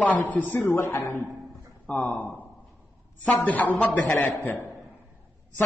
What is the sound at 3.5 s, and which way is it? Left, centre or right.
Speech, left.